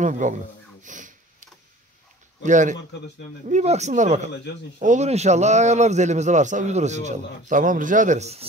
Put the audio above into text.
Yani arkadaşlar ne bir baksınlar bakalım. Alacağız inşallah. Olur inşallah, ayarlarız, elimizde varsa uydururuz inşallah. Tamam, rica ederiz.